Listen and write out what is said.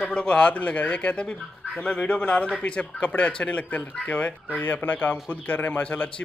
कपड़ों को हाथ नहीं लगाया। ये कहते हैं भी जब मैं वीडियो बना रहा हूँ तो पीछे कपड़े अच्छे नहीं लगते लटके हुए, तो ये अपना काम खुद कर रहे हैं माशाल्लाह, अच्छी।